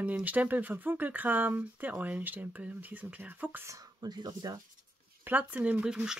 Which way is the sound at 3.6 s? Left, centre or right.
Right.